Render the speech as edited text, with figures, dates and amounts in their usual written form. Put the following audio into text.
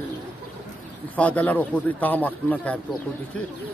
İfadələr oxurdu, ittiham aktından təbii ki, oxurdu ki,